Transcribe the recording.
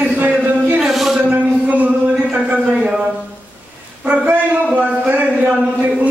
Своє довкілля подана міському голові така заява. Прохаємо вас переглянути.